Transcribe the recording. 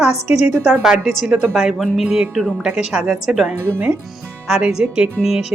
আজকে যেহেতু তার বার্থডে ছিল, তো ভাই বোন মিলিয়ে একটু রুমটাকে সাজাচ্ছে ড্রয়িং রুমে। আর এই যে কেক নিয়ে এসে।